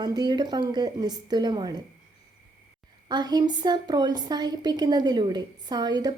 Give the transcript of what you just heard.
ഗാന്ധിയുടെ പങ്ക് നിസ്തുലമാണ്. അഹിംസ പ്രോത്സാഹിപ്പിക്കുന്നതിലൂടെ സായുധ.